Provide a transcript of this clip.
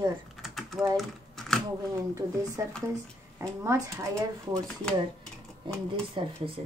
Here while moving into this surface, and much higher force here in this surfaces.